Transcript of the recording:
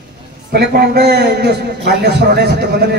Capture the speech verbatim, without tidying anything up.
କହିଲେ କ'ଣ ଗୋଟେ ବାଲେଶ୍ୱରରେ ସେତେ।